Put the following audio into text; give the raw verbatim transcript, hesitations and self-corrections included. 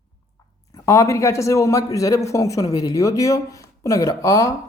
A bir gerçek sayı olmak üzere bu fonksiyonu veriliyor diyor. Buna göre A